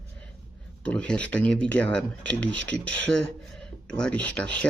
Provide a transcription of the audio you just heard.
Których jeszcze nie widziałem. 33, 27.